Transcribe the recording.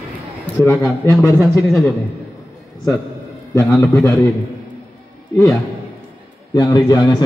Silakan. Yang barisan sini saja nih. Set. Jangan lebih dari ini. Iya. Yang Rijalnya saya.